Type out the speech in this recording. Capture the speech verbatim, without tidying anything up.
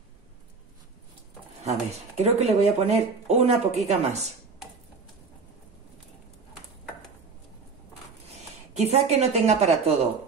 A ver, creo que le voy a poner una poquita más. Quizá que no tenga para todo.